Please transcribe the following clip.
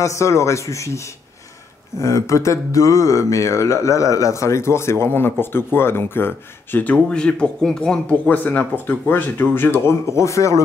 Un seul aurait suffi. Peut-être deux, mais là, la trajectoire, c'est vraiment n'importe quoi. Donc, j'ai été obligé, pour comprendre pourquoi c'est n'importe quoi, j'étais obligé de refaire le